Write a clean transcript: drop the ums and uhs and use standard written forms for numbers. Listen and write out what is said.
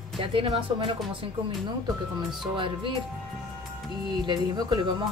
Ya tiene más o menos como 5 minutos que comenzó a hervir y le dijimos que le íbamos